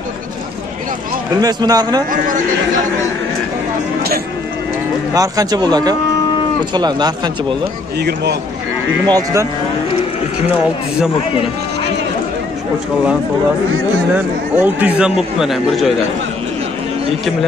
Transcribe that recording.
Bilmaysizmi narxini? Narx qancha bo'ldi aka? Qo'chqorlar narxi qancha bo'ldi? 26. 26 dan 2 million 600 dan bo'libdi mana. Qo'chqorlarning savdosi 2 million 600 dan bo'libdi mana bir joyda. 2 million.